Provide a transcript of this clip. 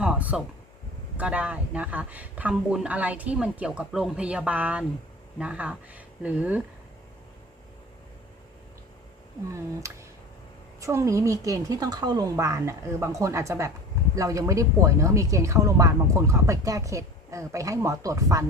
ห่อศพ ก็ได้นะคะทำบุญอะไรที่มันเกี่ยวกับโรงพยาบาลนะคะ หรือ ช่วงนี้มีเกณฑ์ที่ต้องเข้าโรงพยาบาลอ่ะบางคนอาจจะแบบเรายังไม่ได้ป่วยเนอะมีเกณฑ์เข้าโรงพยาบาลบางคนเขาไปแก้เคล็ดไปให้หมอตรวจฟัน